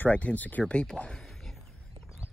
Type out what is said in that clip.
Attract insecure people.